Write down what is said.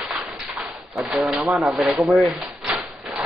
Fate una mano a vedere come.